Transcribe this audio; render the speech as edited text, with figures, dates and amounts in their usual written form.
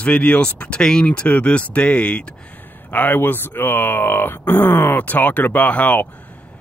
Videos pertaining to this date, I was talking about how